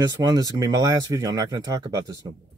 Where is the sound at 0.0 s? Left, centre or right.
Centre.